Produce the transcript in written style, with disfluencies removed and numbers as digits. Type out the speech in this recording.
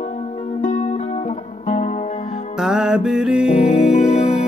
I believe.